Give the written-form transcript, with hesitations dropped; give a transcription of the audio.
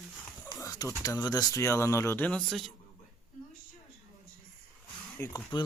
Тут ТНВД стояла 0,11. І купили.